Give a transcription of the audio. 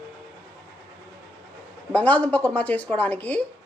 బంగాళదుంప కుర్మా చేసుకోవడానికి.